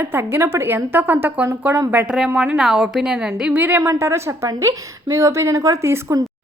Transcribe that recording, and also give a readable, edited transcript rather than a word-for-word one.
తగ్గినప్పుడు ఎంతో కొంత కొనుక్కోవడం బెటర్ ఏమో అని నా ఒపీనియన్ అండి. మీరేమంటారో చెప్పండి, మీ ఒపీనియన్ కూడా తీసుకుంటాను.